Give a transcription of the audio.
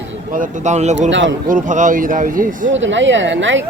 বাজারটা ডাউন হলে গরু ফাঁকা হয়ে যেতে হয়েছিস। গরু তো নাই নাই।